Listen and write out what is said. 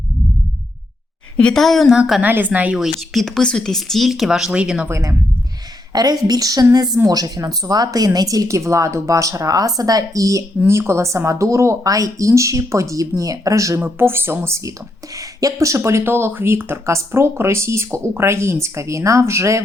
Вітаю на каналі Знай.ua. Підписуйтесь, тільки важливі новини. РФ більше не зможе фінансувати не тільки владу Башара Асада і Ніколаса Мадуру, а й інші подібні режими по всьому світу. Як пише політолог Віктор Каспрук, російсько-українська війна вже